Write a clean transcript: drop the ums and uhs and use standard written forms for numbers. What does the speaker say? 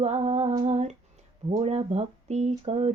દ્વાર. ભોળા ભક્તિ કરું.